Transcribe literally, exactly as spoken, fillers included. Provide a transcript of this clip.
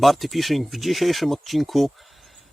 Barty Fishing. W dzisiejszym odcinku.